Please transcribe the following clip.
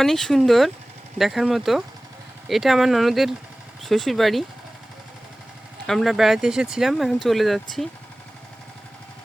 অনেক সুন্দর দেখার মতো। এটা আমার ননদের শ্বশুর বাড়ি। আমরা বেড়াতে এসেছিলাম, এখন চলে যাচ্ছি।